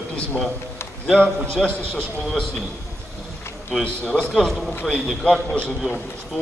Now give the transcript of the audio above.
Письма для учащихся школ России. То есть расскажут об Украине, как мы живем, что.